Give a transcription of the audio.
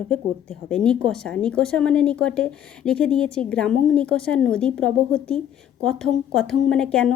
করতে হবে। নিকষা, নিকষা মানে নিকটে, লিখে দিয়েছি। গ্রামং নিকষা নদী প্রবহতি। কথং, কথং মানে কেন।